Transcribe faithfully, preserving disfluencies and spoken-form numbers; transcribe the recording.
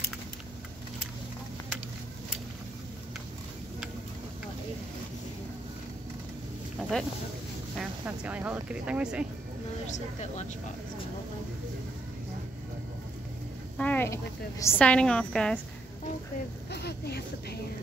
That's it? Yeah, that's the only Hello Kitty thing we see. No, there's like that lunchbox. All right. Signing off, guys. Oh, they have, they have the pan.